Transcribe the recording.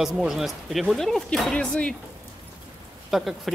Возможность регулировки фрезы, так как